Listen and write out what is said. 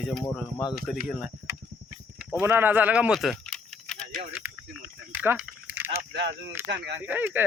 मोर माग कधी गेलं नाही. ओ ना झालं का मत? का? आपलं अजून सांगा. काय काय.